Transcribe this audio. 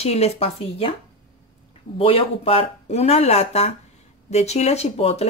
Chiles pasilla. Voy a ocupar una lata de chile chipotle.